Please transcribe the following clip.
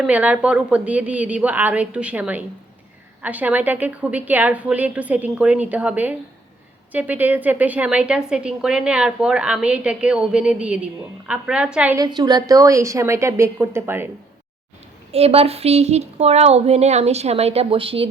মেলার পর উপর দিয়ে দিয়ে দিব আরও একটু সেমাই। আর সেমাইটাকে খুবই কেয়ারফুলি একটু সেটিং করে নিতে হবে। চেপে চেপে সেমাইটা সেটিং করে নেওয়ার পর আমি এটাকে ওভেনে দিয়ে দিব। আপনারা চাইলে চুলাতেও এই সেমাইটা বেক করতে পারেন। এবার ফ্রি হিট করা ওভেনে আমি সেমাইটা বসিয়ে।